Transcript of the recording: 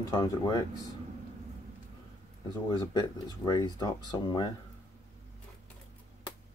Sometimes it works. There's always a bit that's raised up somewhere.